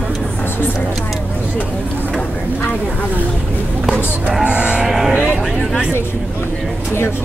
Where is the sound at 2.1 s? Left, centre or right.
Left.